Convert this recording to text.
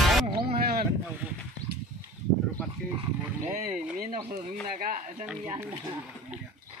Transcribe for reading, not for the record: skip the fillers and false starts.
Hong hong hai. Droupadi Murmu. Hey, mi no hung na ka, san yan.